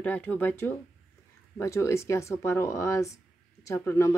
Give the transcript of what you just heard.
ٹاٹھیو بچو، بچو، أسۍ کیٛاہ سا پَرو آز چیپٹر نمبر۔